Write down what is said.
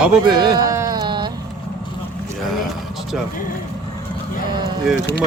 마법의. 이야, 진짜. 예, 정말.